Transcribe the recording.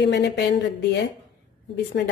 मैंने पैन रख दिया है, अब इसमें।